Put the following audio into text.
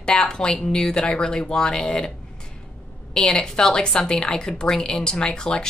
That point knew that I really wanted, and it felt like something I could bring into my collection.